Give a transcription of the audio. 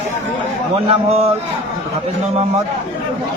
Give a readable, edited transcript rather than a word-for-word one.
মোৰ নাম হ'ল হাফিজ নুৰ মহম্মদ।